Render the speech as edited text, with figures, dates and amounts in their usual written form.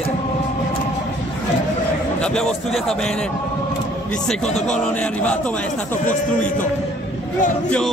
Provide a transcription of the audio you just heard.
L'abbiamo studiata bene, il secondo gol non è arrivato ma è stato costruito.